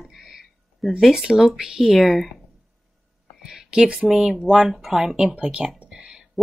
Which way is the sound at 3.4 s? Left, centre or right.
Centre.